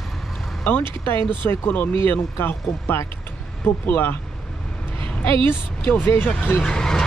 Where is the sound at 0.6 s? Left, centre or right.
Left.